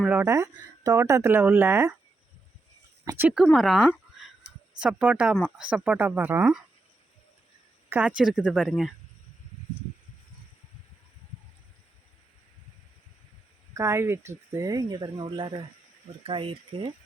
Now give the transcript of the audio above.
நம்மளோட தோட்டத்தில் உள்ள சிக்கு மரம், சப்போட்டா மரம் காய்ச்சிருக்குது பாருங்க. காய் விட்டுருக்குது. இங்கே பாருங்க, உள்ளார ஒரு காய் இருக்குது.